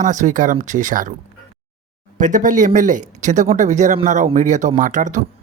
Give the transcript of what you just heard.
స్వీకారం చేశారు. పెద్దపల్లి ఎమ్మెల్యే చింతకుంట విజయరమణారావు మీడియాతో మాట్లాడుతూ.